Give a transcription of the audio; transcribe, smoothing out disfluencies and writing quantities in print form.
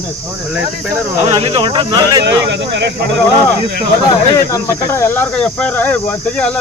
ಅವನು ಅಲ್ಲಿಂದ ಹೊರಟದ್ ನಾಳೆ. ನನ್ನ ಮಕ್ಕಳ ಎಲ್ಲಾರ್ಗು FIR ತೆಗಿ ಎಲ್ಲ.